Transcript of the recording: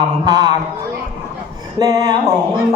มภาค และหง